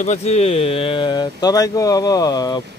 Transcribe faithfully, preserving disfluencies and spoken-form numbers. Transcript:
पछि तपाईँको अब।